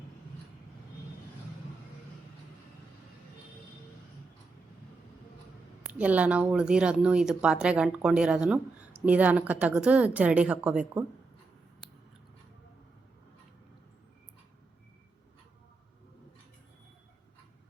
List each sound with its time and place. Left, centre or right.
5.8 s speech: centre